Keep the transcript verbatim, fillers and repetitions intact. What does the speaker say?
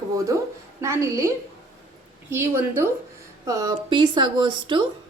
ನಾನಿಲ್ಲಿ ಈ ಒಂದು ಪೀಸ್ ಆಗುವಷ್ಟು.